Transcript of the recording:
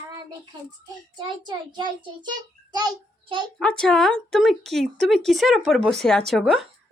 আচ্ছা, তুমি কিসের ওপর বসে আছো গো?